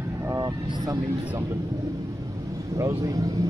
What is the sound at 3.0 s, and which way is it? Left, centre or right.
Speech, right.